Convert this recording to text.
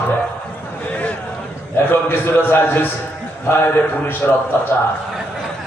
এখন কিছুটা সাইজ হয়েছে। ভাই রে, পুলিশের অত্যাচার।